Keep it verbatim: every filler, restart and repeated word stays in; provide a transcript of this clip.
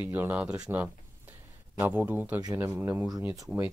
Nádrž na, na vodu, takže ne, nemůžu nic umýt.